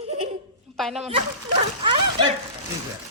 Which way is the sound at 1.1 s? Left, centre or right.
Centre.